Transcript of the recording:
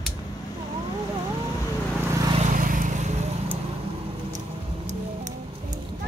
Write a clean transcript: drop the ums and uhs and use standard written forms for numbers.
(no speech)